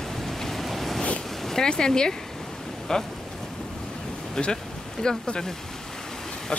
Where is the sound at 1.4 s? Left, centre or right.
Centre.